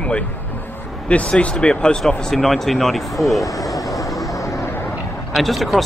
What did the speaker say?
This ceased to be a post office in 1994. And just across